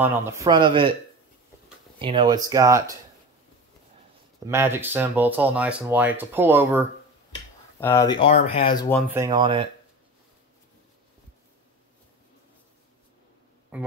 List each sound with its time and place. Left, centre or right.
0.0 s speech: centre
2.0 s speech: centre
4.5 s speech: centre
7.8 s speech: centre
9.1 s speech: centre
13.7 s music: centre